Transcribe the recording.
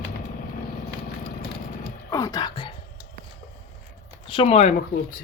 Отак. Що маємо, хлопці?